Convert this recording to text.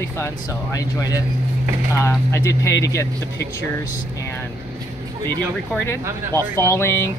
Fun, so I enjoyed it. I did pay to get the pictures and video recorded while falling.